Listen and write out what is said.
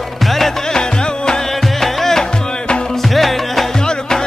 Derde revene sene yar.